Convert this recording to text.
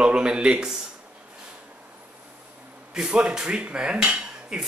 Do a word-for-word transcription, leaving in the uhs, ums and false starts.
Problem in legs. Before the treatment, if